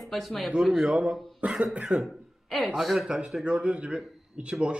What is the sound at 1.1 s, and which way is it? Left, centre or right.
Speech, centre.